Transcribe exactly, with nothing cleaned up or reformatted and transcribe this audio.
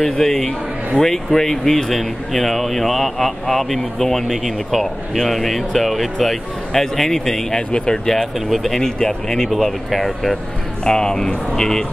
Is a great, great reason, you know, you know, I, I'll be the one making the call. You know what I mean? So it's like, as anything, as with her death and with any death of any beloved character, um, it,